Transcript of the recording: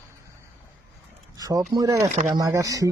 সব মরে গেছে গা মাগার।